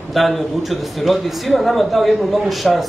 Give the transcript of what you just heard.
Dan je odlučio da se rodi i svima nama dao jednu novu šansu.